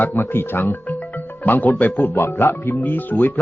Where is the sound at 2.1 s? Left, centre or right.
Left.